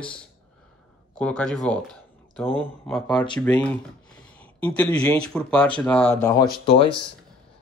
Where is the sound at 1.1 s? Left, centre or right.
Centre.